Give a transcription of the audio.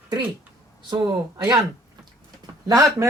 3. So, ayan. Lahat.